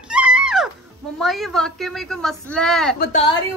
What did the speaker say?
मम्मा ये वाकई में कोई मसला है, बता रही हूँ।